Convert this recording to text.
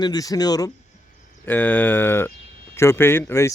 Düşünüyorum. Köpeğin ve.